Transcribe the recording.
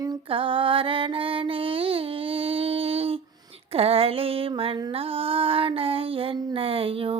காரணனே களிமண்ணான என்னையும்.